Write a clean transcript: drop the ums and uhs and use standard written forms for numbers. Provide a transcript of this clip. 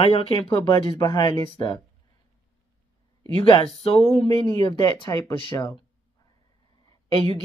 Why y'all can't put budgets behind this stuff? You got so many of that type of show. And you